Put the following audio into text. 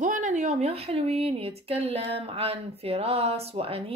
موضوعنا اليوم يا حلوين يتكلم عن فراس وأنيس.